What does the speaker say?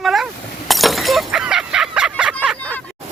มาแล้ว